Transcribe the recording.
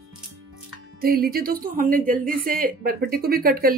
तो ये लीजिए दोस्तों, हमने जल्दी से बरबटी को भी कट कर।